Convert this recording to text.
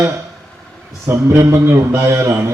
സംരംഭങ്ങൾ ഉണ്ടായാലാണ്.